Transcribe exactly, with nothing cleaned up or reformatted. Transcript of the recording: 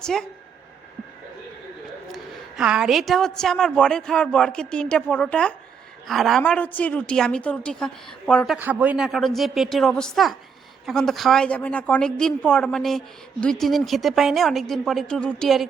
আর এটা হচ্ছে আমার বরের খাওয়ার, বরকে তিনটা পরোটা আর আমার হচ্ছে রুটি। আমি তো রুটি খা পরোটা খাবোই না, কারণ যে পেটের অবস্থা এখন তো খাওয়াই যাবে না। অনেক দিন পর, মানে দুই তিন দিন খেতে পাই না, অনেক দিন পর একটু রুটি আর।